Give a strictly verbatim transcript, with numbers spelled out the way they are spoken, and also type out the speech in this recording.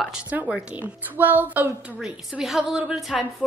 Watch, it's not working. twelve oh three. So we have a little bit of time before